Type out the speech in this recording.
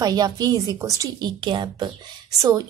Phi of E is equals to E cap. So